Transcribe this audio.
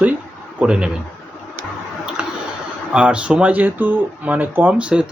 করে নেবেন। আর সময় যেহেতু মানে কম, সেহেতু।